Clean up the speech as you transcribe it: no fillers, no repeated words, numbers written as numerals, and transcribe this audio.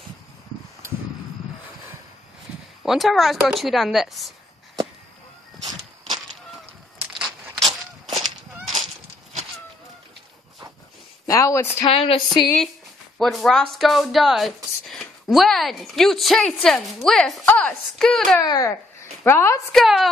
One time Roscoe chewed on this. Now it's time to see what Roscoe does when you chase him with a scooter. Roscoe!